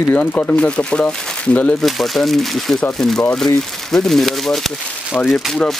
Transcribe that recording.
Rayon cotton का कपड़ा, गले पे बटन, इसके साथ embroidery with mirror work, और ये पूरा।